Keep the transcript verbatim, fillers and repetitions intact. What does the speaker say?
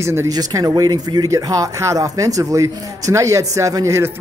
That he's just kind of waiting for you to get hot, hot offensively. Yeah. Tonight you had seven, you hit a